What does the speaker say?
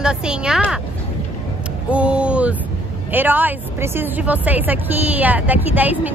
Assim, ah, os heróis, preciso de vocês aqui daqui 10 minutos.